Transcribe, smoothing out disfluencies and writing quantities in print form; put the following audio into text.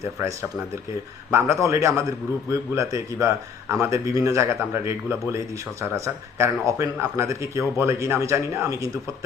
প্রাইসটা আপনাদেরকে, বা আমরা তো অলরেডি আমাদের গ্রুপগুলাতে কিংবা আমাদের বিভিন্ন জায়গাতে আমরা রেটগুলো বলে দিই সচরাচর, কারণ ওপেন আপনাদেরকে কেউ বলে কিনা আমি জানি না, আমি কিন্তু প্রত্যেক।